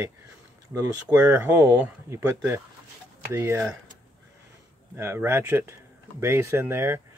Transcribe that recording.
Little square hole. You put the ratchet base in there.